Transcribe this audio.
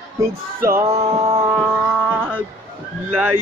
ทุกซอกและ